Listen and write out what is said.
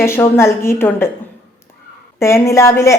വേഷവും നൽകിയിട്ടുണ്ട്. തേൻനിലാവിലെ.